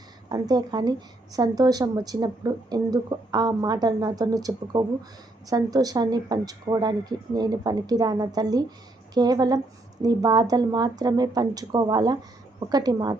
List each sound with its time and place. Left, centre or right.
0.3 s a woman's voice: centre